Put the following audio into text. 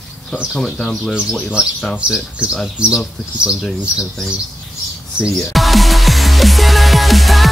Put a comment down below of what you liked about it, because I'd love to keep on doing these kind of things. See ya.